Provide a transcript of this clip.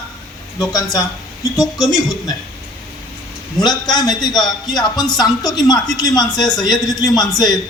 लोकांचा की तो कमी होत नाही. मुळात काय माहिती का, की आपण सांगतो की मातीतली माणसं आहेत, सह्याद्रीतली माणसं आहेत.